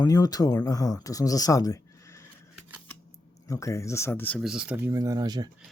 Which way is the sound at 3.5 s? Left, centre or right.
Centre.